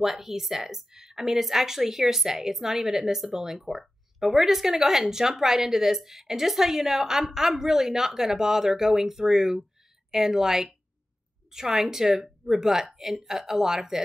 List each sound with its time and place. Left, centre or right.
0.0 s speech: centre